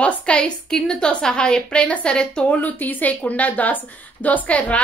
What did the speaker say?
దోసకాయ స్కిన్ తో సహా ఎప్పుడైనా సరే తోలు తీసేయకుండా దోసకాయ.